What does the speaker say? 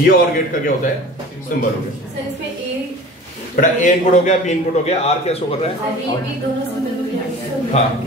ये और गेट का क्या होता है, सिंबल हो गया। सर इसमें ए बेटा ए इनपुट हो गया, बी इनपुट हो गया, आर क्या शो कर रहा है? ए बी दोनों सिंबल। हाँ।